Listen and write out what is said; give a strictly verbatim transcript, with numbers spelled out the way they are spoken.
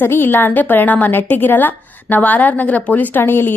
ಸರಿ, ಇಲ್ಲ ಅಂದ್ರೆ ಪರಿಣಾಮ ನೆಟ್ಟಗಿರಲ್ಲ. ನಾವು ಆರ್ ಆರ್ ನಗರ ಪೊಲೀಸ್ ಠಾಣೆಯಲ್ಲಿ.